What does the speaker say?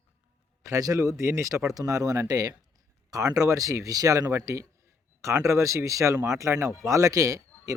ప్రజలు దేన్ని ఇష్టపడుతున్నారు అని అంటే కాంట్రవర్సీ విషయాలను బట్టి, కాంట్రవర్సీ విషయాలు మాట్లాడిన వాళ్ళకే.